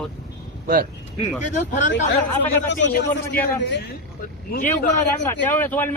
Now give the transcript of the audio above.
बर. जीव गुन्हा घातला त्यावेळेस.